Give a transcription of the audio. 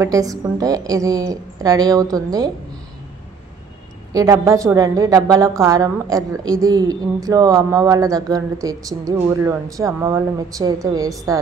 పెట్టేసుకుంటే ఇది రెడీ అవుతుంది. ఈ డబ్బా చూడండి, డబ్బాలో కారం ఇది ఇంట్లో అమ్మ వాళ్ళ దగ్గర నుండి తెచ్చింది, ఊర్లోంచి. అమ్మ వాళ్ళు మిర్చి అయితే వేస్తారు.